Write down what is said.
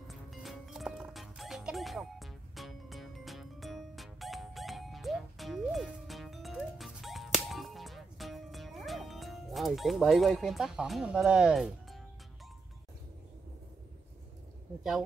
Chim cánh cụt. Rồi chuẩn bị quay phim tác phẩm của người ta đây. Con trâu.